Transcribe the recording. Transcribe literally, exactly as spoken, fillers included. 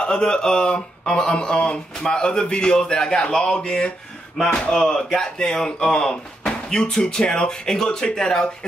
Other um um um, um my other videos that I got logged in my uh goddamn um YouTube channel, and go check that out.